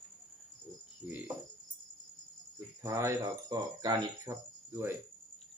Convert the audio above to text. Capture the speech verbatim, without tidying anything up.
โอเค สุดท้ายเราก็ garnish ครับด้วย